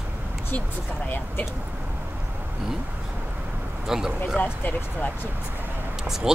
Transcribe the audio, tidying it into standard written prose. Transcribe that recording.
キッズからやってるの。ん？なんだろうね。目指してる人はキッズからやってる。そう。